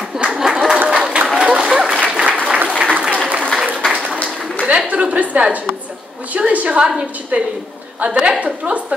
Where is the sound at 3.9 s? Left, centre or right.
Right.